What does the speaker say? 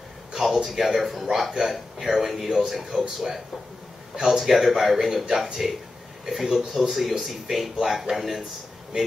Cobbled together from rotgut, heroin needles, and coke sweat. Held together by a ring of duct tape. If you look closely, you'll see faint black remnants.